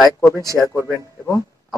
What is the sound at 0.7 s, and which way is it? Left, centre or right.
Speech, right.